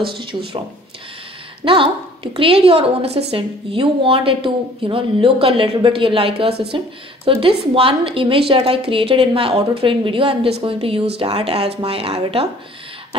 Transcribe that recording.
To choose from. Now, to create your own assistant, you want it to, look a little bit like your assistant. So this one image that I created in my AutoTrain video, I'm just going to use that as my avatar.